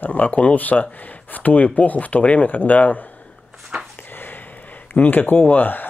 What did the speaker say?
Там, окунуться в ту эпоху, в то время, когда никакого